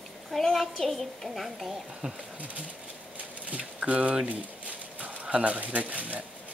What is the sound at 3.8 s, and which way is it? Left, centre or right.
Speech, right.